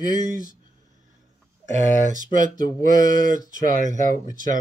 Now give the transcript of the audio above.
Views. Spread the word, try and help my channel.